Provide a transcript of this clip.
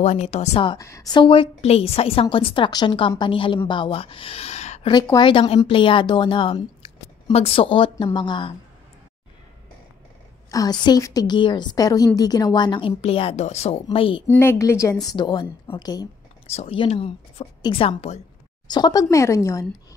Nito sa workplace, sa isang construction company halimbawa, required ang empleyado na magsuot ng mga safety gears pero hindi ginawa ng empleyado. So, may negligence doon. Okay? So, yun ang example. So, kapag meron yun,